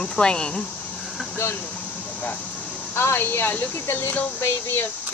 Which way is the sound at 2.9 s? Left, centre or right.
Left.